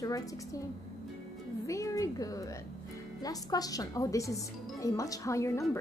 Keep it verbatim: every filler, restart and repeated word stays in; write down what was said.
To write sixteen. Very good. Last question. Oh, this is a much higher number.